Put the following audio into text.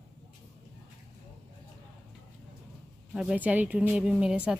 और बेचारी टूनी अभी मेरे साथ।